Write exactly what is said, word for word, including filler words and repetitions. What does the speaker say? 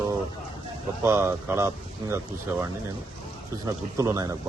గొప్ప కళాత్మకంగా చూసేవాడిని నేను. చూసిన గుర్తులు ఉన్నాయి నాకు.